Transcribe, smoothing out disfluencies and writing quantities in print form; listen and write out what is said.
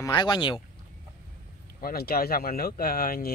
Máy quá nhiều. Mỗi lần chơi xong là nước nhiều.